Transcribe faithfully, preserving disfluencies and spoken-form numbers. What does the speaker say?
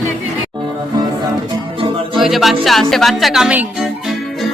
ওই যে বাচ্চা আসে, বাচ্চা কামিং।